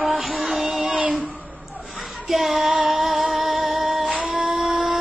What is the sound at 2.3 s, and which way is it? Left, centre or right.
Female singing, centre.